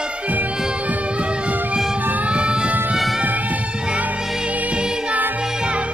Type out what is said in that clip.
Through. I'm laughing on the